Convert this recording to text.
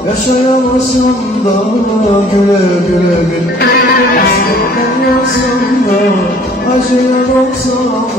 Yaşayamasam da güle güle git. Hasretten yansam da acıya dolsam.